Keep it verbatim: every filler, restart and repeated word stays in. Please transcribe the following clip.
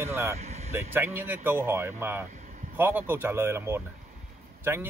Nên là để tránh những cái câu hỏi mà khó có câu trả lời là một này, tránh.